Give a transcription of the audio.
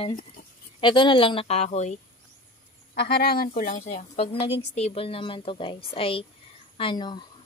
Ito na lang na kahoy. Aharangan ko lang siya. Pag naging stable naman to guys, ay ano,